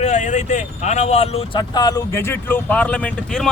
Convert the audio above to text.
ఏదైతే ఆనవాళ్ళు, చట్టాలు, గెజిట్లు, పార్లమెంట్ తీర్మానం.